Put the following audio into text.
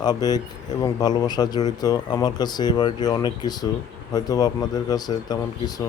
আবেগ এবং ভালোবাসা জড়িত। আমার কাছে এই বাড়িটি অনেক কিছু, হয়তোবা আপনাদের কাছে তেমন কিছু।